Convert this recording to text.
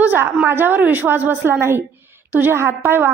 तुझा माझ्यावर विश्वास बसला नाही. तुझे हातपाय.